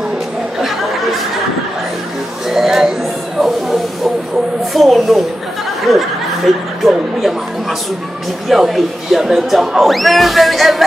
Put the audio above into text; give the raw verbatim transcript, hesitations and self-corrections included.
My goodness. Oh, oh, oh, oh. Phone no. No, me do we am akoma so bibia o bibia mɛgya. Oh, very, very ever.